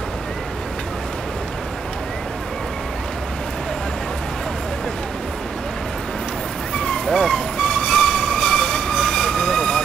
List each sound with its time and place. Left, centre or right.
7.1 s vehicle: centre
7.6 s train: left